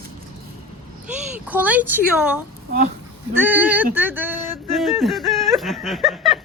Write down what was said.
Kola içiyor. Ah, Dı dı dı dı dı dı dı.